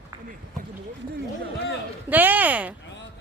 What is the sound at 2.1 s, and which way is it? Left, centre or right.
Speech, centre.